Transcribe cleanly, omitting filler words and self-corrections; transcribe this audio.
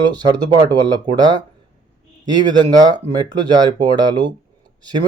సర్దుబాటు వల్ల కూడా ఈ విధంగా మెట్లు జారిపోవడాలు, సిమెంట్.